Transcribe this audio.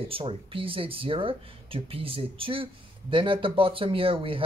Sorry, PZ0 to PZ2. Then at the bottom here we